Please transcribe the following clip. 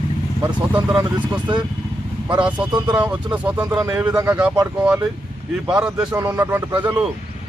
మరి స్వతంత్రాన్ని తీసుకొస్తే మరి ఆ స్వతంత్రం వచ్చిన స్వతంత్రాన్ని ఏ విధంగా కాపాడుకోవాలి, ఈ భారతదేశంలో ఉన్నటువంటి ప్రజలు.